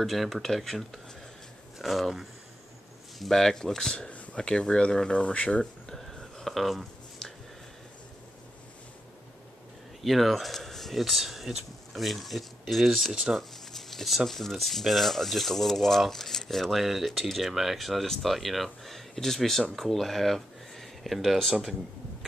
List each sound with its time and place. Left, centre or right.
0.0 s speech: centre; by 5.6 s left
5.6 s a sound: centre
10.0 s speech: centre
12.9 s speech: centre
13.4 s speech: centre